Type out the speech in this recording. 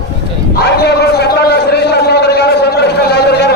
ఆర్కేఓ సత్తాల శిరీష చౌదరి గారు, చంద్రకృష్ణ చౌదరి గారు.